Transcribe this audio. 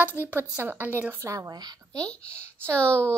We put a little flour, okay? So